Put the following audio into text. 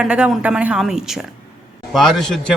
అండగా ఉంటామని హామీ ఇచ్చారు. పారిశుధ్యం.